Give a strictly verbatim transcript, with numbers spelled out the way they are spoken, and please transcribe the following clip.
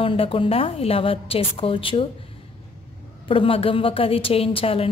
ఉండకుండా ఇలా వర్క్ చేసుకోవచ్చు. ఇప్పుడు మగ్గం వర్క్ అది చేయించాలంటే.